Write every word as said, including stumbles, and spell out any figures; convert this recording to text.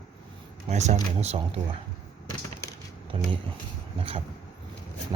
ไม้สามเหลี่ยมทั้งสองตัว ตัวนี้นะครับ